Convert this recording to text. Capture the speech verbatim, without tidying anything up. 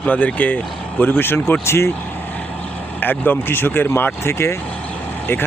আপনাদেরকে পরিবেশন করছি একদম কৃষকের মাঠ থেকে। এখানে।